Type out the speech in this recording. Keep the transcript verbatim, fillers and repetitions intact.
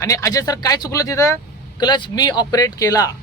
आणि अजय सर, काय चुकलं तिथं? क्लच मी ऑपरेट केला.